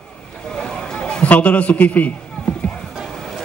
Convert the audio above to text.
Saudara Zulkifli.